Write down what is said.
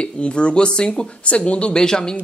1,5, segundo Benjamin.